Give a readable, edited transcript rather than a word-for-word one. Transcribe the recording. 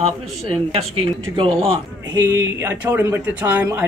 Office and asking to go along. I told him at the time I